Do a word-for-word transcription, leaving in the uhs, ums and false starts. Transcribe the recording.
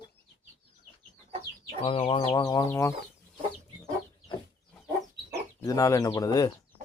வாங்க வாங்க வாங்க வாங்க வாங்க. இதனால் என்ன பண்ணுது?